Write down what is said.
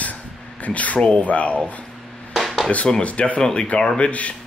Control valve. This one was definitely garbage.